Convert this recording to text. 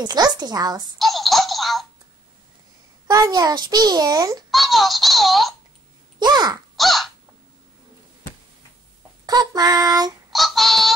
Siehst lustig aus. Wollen wir spielen? Ja. Guck mal.